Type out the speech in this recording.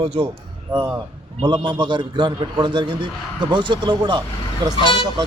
రోజు మొల్లమాంబ గారి విగ్రహాన్ని పెట్టుకోవడం జరిగింది. ఇంకా భవిష్యత్తులో కూడా ఇక్కడ స్థానిక